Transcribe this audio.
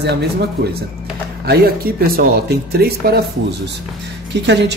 A mesma coisa. Aí aqui, pessoal, ó, tem três parafusos. O que que a gente